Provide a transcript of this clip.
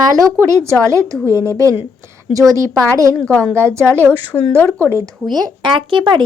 ভালো করে জলে ধুয়ে নেবেন। যদি পারেন গঙ্গার জলেও সুন্দর করে ধুয়ে একেবারে।